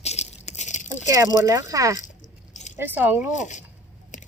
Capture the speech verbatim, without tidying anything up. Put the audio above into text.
มันแก่หมดแล้วค่ะ ได้สองลูก